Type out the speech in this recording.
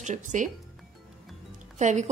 Strip से। फेविकोल।